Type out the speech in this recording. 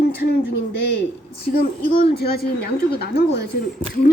촬영 중인데 지금 이거는 제가 지금 양쪽을 나눈 거예요. 지금.